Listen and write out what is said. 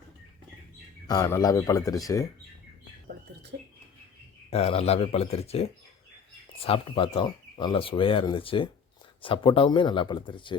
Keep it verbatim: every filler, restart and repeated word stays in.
ஆ நல்லாவே பழுத்துருச்சு. பழுத்துருச்சு. ஆ, நல்லாவே பழுத்துருச்சு. சாப்பிட்டு பார்த்தோம், நல்லா சுவையாக இருந்துச்சு. சப்போட்டாவுமே நல்லா பழுத்துருச்சு.